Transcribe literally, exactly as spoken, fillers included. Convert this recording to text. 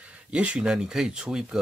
也许呢，你可以出一个。